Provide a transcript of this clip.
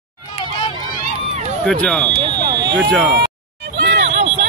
Good job. Good job.